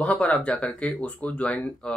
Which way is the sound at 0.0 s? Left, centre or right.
Left.